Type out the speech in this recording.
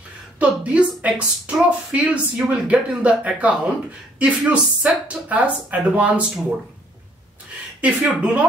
So these extra fields you will get in the account if you set as advanced mode. If you do not